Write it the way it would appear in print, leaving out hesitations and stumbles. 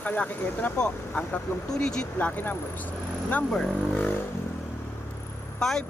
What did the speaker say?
Kalaki, ito na po ang tatlong 2-digit lucky numbers. Number 5.